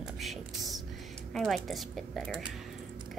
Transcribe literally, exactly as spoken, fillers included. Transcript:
Shapes. I like this bit better.